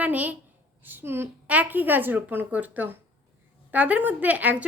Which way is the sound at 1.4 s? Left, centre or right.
Right.